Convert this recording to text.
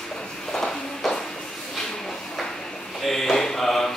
A